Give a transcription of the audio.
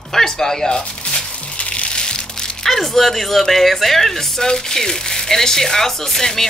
First of all, y'all, I just love these little bags. They are just so cute. And then she also sent me